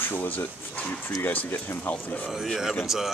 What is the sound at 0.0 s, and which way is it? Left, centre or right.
Speech, left.